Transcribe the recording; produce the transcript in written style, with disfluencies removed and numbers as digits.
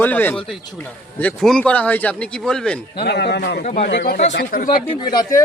বলবেন বলতে ইচ্ছুক না। যে খুন করা হয়েছে, আপনি কি বলবেন? না, বাজে কথা। শুক্রবার দিন।